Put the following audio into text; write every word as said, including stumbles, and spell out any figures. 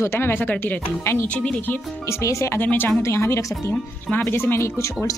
होता है मैं वैसा करती रहती हूँ। एंड नीचे भी देखिए स्पेस है, अगर मैं चाहूँ तो यहाँ भी रख सकती हूँ। वहाँ पे जैसे मैंने कुछ ओल्ड।